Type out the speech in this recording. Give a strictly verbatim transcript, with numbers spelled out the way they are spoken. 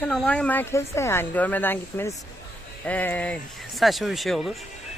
Alanya merkezde yani görmeden gitmeniz eee, saçma bir şey olur.